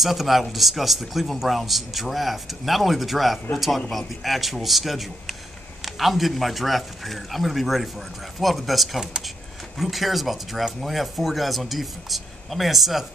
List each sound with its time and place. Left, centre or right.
0.0 s a man's voice: centre